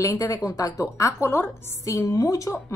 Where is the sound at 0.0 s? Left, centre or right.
Left.